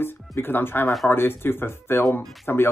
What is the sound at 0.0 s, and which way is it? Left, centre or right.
Speech, left.